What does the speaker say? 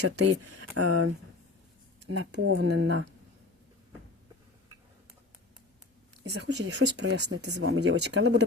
Що ти наповнена. І захоче щось прояснити з вами, дівчатки, але буде.